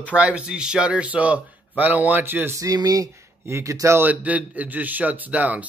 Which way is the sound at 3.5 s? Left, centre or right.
Right.